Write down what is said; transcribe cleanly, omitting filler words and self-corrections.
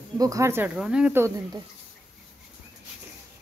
बुखार चढ़ रहा है ना 2 दिन तक।